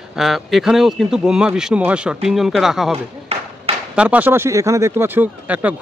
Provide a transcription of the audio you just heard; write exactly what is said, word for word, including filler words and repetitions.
এখানেও কিন্তু ব্রহ্মা, বিষ্ণু, মহেশ্বর তিনজনকে রাখা হবে। তার পাশাপাশি এখানে দেখতে পাচ্ছ একটা।